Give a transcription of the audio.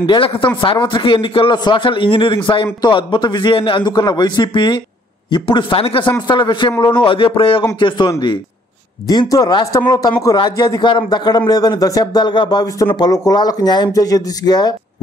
2 ఏళ్ల క్రితం సార్వత్రిక ఎన్నికల్లో సోషల్ ఇంజనీరింగ్ సాయంతో అద్భుత విజయాన్ని అందుకున్న వైసీపీ ఇప్పుడు స్థానిక సంస్థల విషయంలోనూ అదే ప్రయోగం చేస్తోంది. దీంతో రాష్ట్రంలో తమకు రాజ్యాధికారం దక్కడం లేదని దశాబ్దాలుగా భావిస్తున్న పలు కులాలకు న్యాయం చేసే దిశగా.